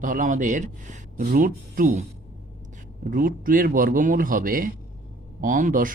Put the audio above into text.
তাহলে আমাদের √2 এর বর্গমূল হবে 1.